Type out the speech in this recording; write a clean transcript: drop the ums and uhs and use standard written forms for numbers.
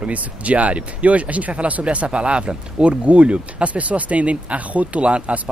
Compromisso diário. E hoje a gente vai falar sobre essa palavra, orgulho. As pessoas tendem a rotular as